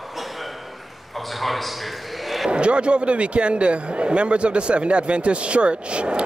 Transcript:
Of the Holy Spirit. George, over the weekend, members of the Seventh-day Adventist Church